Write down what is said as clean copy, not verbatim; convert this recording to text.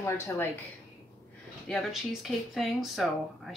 Similar to like the other cheesecake thing, so I